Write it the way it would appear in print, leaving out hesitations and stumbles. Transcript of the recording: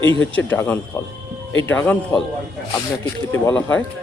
এই হচ্ছে ড্রাগন ফল। এই ড্রাগন ফল আপনাকে খেতে বলা হয়।